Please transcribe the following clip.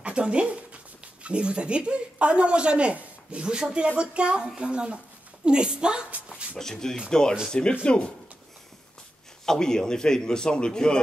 Attendez, mais vous avez bu? Ah non, moi jamais. Mais vous sentez la vodka? Non, non, non. N'est-ce pas? Bah, je te dis que non, elle le sait mieux que nous. Ah oui, en effet, il me semble que...